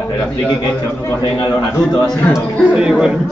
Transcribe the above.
Carrera friki que es que corren a los Naruto, así. Sí, bueno.